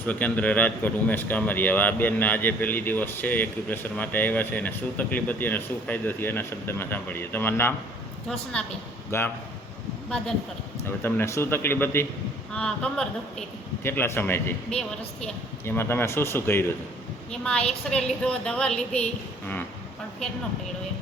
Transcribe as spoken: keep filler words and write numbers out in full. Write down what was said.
કેન્દ્ર રાજકોટ, ઉમેશ કામરિયા. હવે આ બેનને આજે પહેલી દિવસ છે, એક્યુપ્રેશર માટે આવ્યા છે. અને શું તકલીફ હતી અને શું ફાયદો થયો એના શબ્દમાં સાંભળીએ. તમારું નામ? જોશનાબેન. ગામ? બાદનપર. હવે તમને શું તકલીફ હતી? હા, કમર દુખતી હતી. કેટલા સમયથી? બે વર્ષ થયા. એમાં તમે શું શું કર્યું હતું? એમાં એક્સરે લીધો, દવા લીધી, હમ પણ ફેર ન પડ્યો એમ.